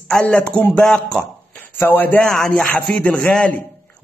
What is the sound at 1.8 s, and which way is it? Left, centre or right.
Speech, left.